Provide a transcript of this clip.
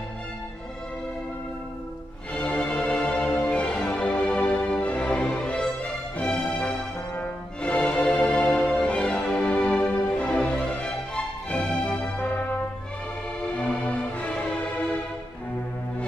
(no speech)